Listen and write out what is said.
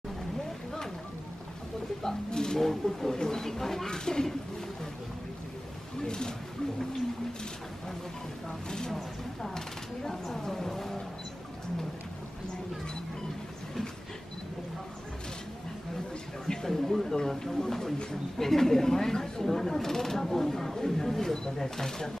文化がその子に通って。